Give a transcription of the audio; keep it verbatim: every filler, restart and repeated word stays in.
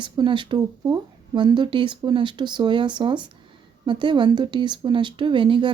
ಸ್ಪೂನಷ್ಟು ಉಪ್ಪು, ಒಂದು ಟೀ ಸ್ಪೂನಷ್ಟು ಸೋಯಾ ಸಾಸ್ ಮತ್ತು ಒಂದು ಟೀ ಸ್ಪೂನಷ್ಟು ವೆನಿಗರ್.